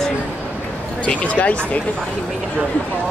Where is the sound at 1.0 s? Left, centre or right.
Left.